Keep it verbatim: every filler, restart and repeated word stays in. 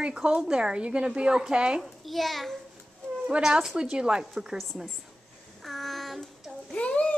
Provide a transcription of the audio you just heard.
Very cold there. Are you going to be okay? Yeah. What else would you like for Christmas? Um.